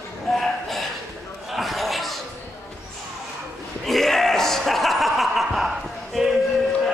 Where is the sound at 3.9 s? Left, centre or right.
Centre.